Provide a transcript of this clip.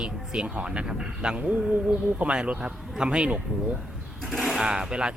เสียงหอนนะครับ ดังวู้วู้วู้วู้เข้ามาในรถครับทำให้หนวกหู เวลา